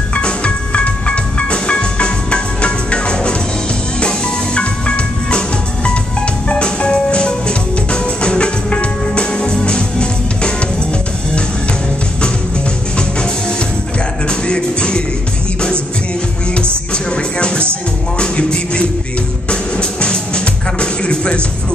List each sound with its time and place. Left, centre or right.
0.1 s music: left
4.6 s music: left
6.5 s music: left
14.5 s music: left
16.9 s music: left